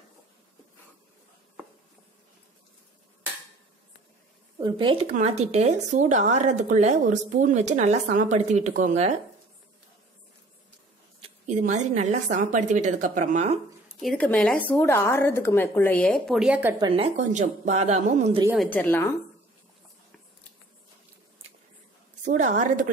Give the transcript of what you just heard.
ஒரு பிளேட்டுக்கு மாற்றிட்டு சூடு ஆறுறதுக்குள்ள ஒரு ஸ்பூன் வச்சு நல்லா சமப்படுத்தி விட்டுக்கோங்க. இது மாதிரி நல்லா சமப்படுத்தி விட்டதுக்கு அப்புறமா இதுக்கு மேலே சூடு ஆறுறதுக்குள்ளேயே பொடியாக கட் பண்ண கொஞ்சம் பாதாமும் முந்திரியும் வச்சிடலாம். சூடு ஆறுறதுக்குள்ள.